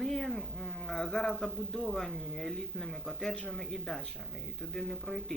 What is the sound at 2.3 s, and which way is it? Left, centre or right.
Speech, centre.